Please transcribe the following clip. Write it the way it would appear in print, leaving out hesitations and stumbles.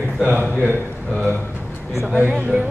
Found yet in nature.